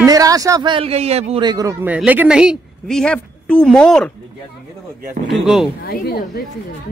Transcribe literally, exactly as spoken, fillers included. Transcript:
निराशा फैल गई है पूरे ग्रुप में, लेकिन नहीं, we have two more to go.